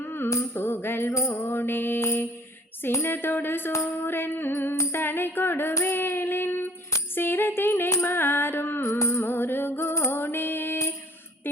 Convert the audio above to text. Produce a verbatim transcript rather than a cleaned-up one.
புகழ்வோனே. சினத்தொடு சூரன் தனை கொடுவேலின் சிரத்தினை மாறும் முருகோனே.